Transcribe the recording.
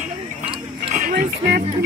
मैले स्न्याप।